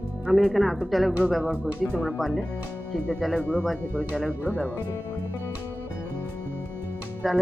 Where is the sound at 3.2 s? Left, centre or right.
Centre.